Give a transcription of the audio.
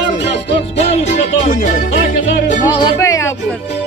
Tortas, koks bališka tortas. Sakė dar ir Nu, labai aukštas.